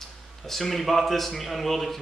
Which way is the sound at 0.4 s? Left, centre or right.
Centre.